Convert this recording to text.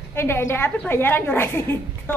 Endek-endek ape bayaran yo ora sido.